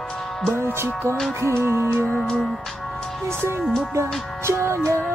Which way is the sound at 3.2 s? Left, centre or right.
Right.